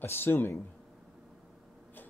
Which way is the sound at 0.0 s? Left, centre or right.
Left.